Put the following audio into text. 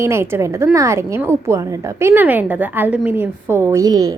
മെയിനായിട്ട് വേണ്ടത് നാരങ്ങയും ഉപ്പുമാണ് കേട്ടോ. പിന്നെ വേണ്ടത് അലുമിനിയം ഫോയിൽ.